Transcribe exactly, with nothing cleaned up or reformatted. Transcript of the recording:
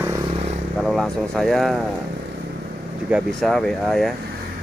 Kalau langsung saya juga bisa W A ya.